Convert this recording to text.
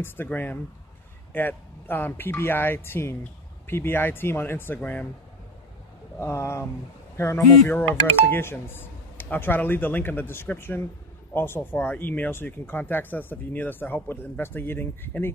Instagram @pbiteam. PBI Team on Instagram. Paranormal Bureau of Investigations. I'll try to leave the link in the description also for our email so you can contact us if you need us to help with investigating any